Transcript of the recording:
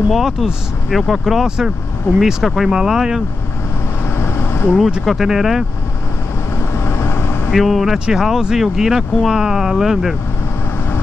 Motos, eu com a Crosser, o Misca com a Himalayan, o Lud com a Teneré e o Net House e o Guina com a Lander.